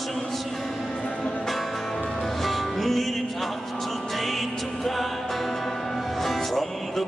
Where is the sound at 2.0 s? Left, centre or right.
Left.